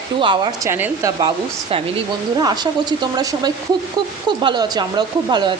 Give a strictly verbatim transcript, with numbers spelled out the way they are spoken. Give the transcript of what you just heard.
To our channel the Babu's Family. বন্ধুরা, আশা করছি তোমরা সবাই খুব খুব খুব ভালো আছো, আমরাও খুব ভালো আছি।